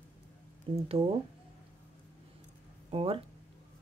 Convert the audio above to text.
2 और।